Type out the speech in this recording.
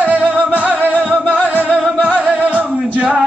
Am a giant.